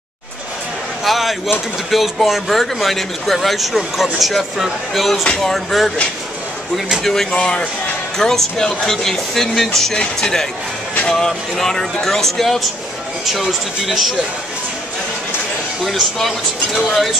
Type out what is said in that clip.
Hi, welcome to Bill's Bar and Burger. My name is Brett Reichler. I'm corporate chef for Bill's Bar and Burger. We're going to be doing our Girl Scout cookie Thin Mint Shake today. In honor of the Girl Scouts, we chose to do this shake. We're going to start with some vanilla ice.